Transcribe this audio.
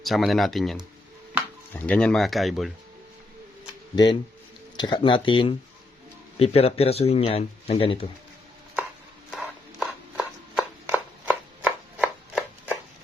Sama na natin yan. Yan, ganyan mga ka-eyeball. Then, tsaka natin pipira-pirasuhin yan ng ganito.